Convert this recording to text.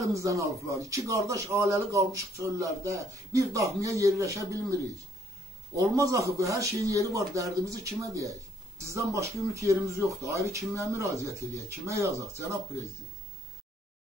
Əlimizdən alıblar. İki qardaş ailəli qalmışıq çöllərdə. Bir daxmaya yerləşə bilmirik. Olmaz axı bu, hər şeyin yeri var, dərdimizi kimə deyək? Sizdən başqa ümid yerimiz yoxdur. Ayrı kimə müraciət eləyək, kimə yazaq, cənab prezident?